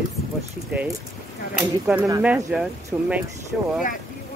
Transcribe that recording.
Washi tape, and you're gonna measure to make sure.